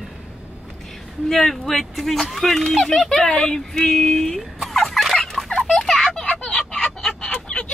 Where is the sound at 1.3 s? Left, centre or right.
Centre.